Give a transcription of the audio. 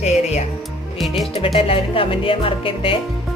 Share ചെയ്യുക. Video ഇഷ്ടപ്പെട്ട എല്ലാവരും കമൻറ്റ് ചെയ്യാൻ മറക്കരുതേ.